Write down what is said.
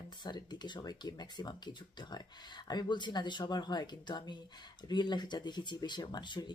ক্যান্সারের দিকে সবাইকে ম্যাক্সিমামকে ঝুঁকতে হয়। আমি বলছি না যে সবার হয়, কিন্তু আমি রিয়েল লাইফে যা দেখেছি বেশি মানুষেরই।